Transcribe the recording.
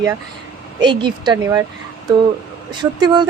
এই গিফটটা নেওয়ার। তো সত্যি বলতে।